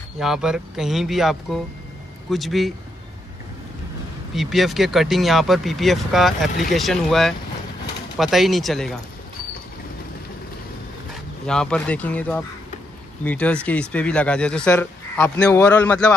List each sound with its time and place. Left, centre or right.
0.2 s speech: centre
4.4 s speech: centre
11.4 s speech: centre